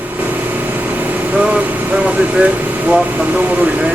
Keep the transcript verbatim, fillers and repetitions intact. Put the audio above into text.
처음 사용하실 때 고압 반동으로 인해.